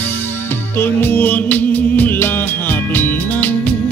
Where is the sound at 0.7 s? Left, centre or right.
Left.